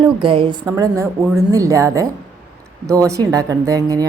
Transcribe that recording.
Hello guys, നമ്മളിന്ന് ഉഴുന്നില്ലാതെ ദോശ ഉണ്ടാക്കുന്നത് എങ്ങനെയാണ്?